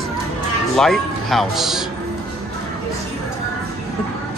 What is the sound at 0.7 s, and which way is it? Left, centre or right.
A man's voice, centre.